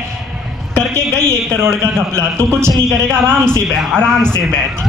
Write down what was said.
करके गई 1 करोड़ का घपला, तू कुछ नहीं करेगा, आराम से बैठ, आराम से बैठ।